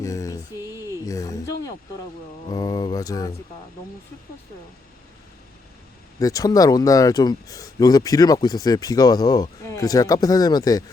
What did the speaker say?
눈빛이 감정이 없더라고요. 맞아요. 강아지가 너무 슬펐어요. 네, 첫날 온 날 좀 여기서 비를 맞고 있었어요. 비가 와서. 그래서 제가 카페 사장님한테.